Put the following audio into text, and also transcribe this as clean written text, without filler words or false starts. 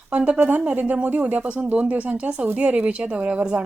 पंतप्रधान नरेंद्र मोदी उद्यापासून 2 दिवसांच्या सौदी अरेबियाच्या दौऱ्यावर जाणार.